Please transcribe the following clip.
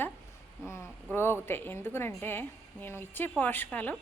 Grow అవుతాయి. ఎందుకనంటే నేను ఇచ్చే పోషకాలు.